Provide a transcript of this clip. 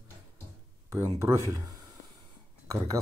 ПН профиль. Каркас.